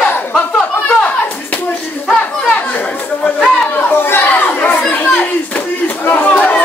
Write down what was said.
Повтор, повтор! Степ, степ! Степ!